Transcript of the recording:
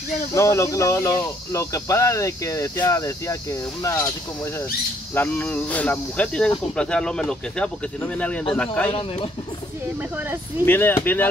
No, lo que pasa es que decía que una, así como dice, la mujer tiene que complacer al hombre lo que sea, porque si no viene alguien de la calle. Sí, mejor así. Viene